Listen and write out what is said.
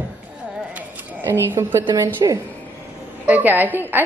And you can put them in too. Okay, I